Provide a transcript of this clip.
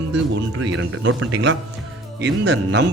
512. Note பண்ணிட்டீங்களா? இந்த number.